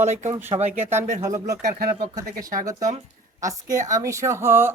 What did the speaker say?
আলাইকুম সবাইকে তানভীর হলো ব্লক কারখানার পক্ষ থেকে স্বাগতম। আজকে আমি সহ